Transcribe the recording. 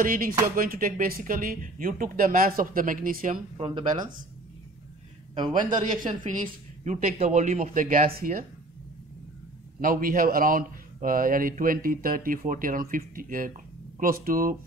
Readings you are going to take, basically you took the mass of the magnesium from the balance, and when the reaction finished, you take the volume of the gas here. Now we have around 20, 30, 40, around 50, close to